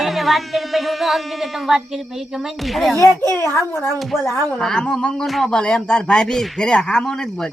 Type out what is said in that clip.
એને વાત કરી પછી હું ન સમજી કે તમે વાત કરી પછી કે મંદી છે. અરે એ કેવી હામું ને હામું બોલે, હામું ને હામું. હામો મંગો ન બોલે એમ તાર ભાઈ ભી ઘરે હામો નથી બોલે.